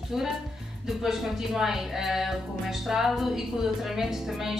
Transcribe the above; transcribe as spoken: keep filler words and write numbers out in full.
Depois continuei uh, com o mestrado e com o doutoramento também.